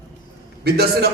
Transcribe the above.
Bidyashree.